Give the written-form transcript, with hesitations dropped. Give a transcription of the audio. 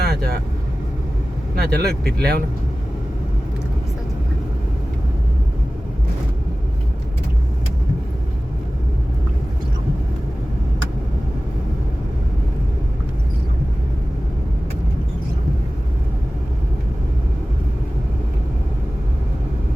น่าจะเลิกติดแล้วนะ